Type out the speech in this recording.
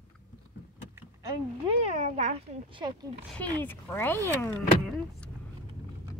And then I got some Chuck E. Cheese crayons.